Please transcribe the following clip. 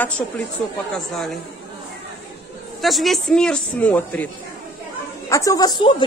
Так, чтоб лицо показали. Это ж весь мир смотрит. А це у вас.